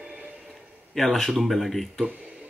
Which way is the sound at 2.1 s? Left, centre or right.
Right.